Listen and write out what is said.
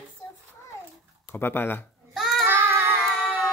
講拜拜啦。 Bye.